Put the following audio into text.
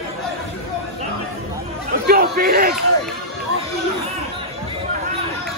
Let's go, Phoenix!